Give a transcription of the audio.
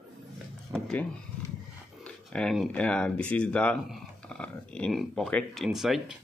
Okay, and this is the in pocket inside.